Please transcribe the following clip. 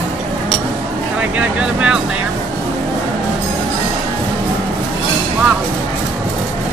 Gotta get a good amount there. Wow.